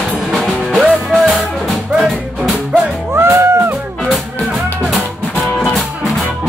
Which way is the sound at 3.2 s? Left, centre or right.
Right.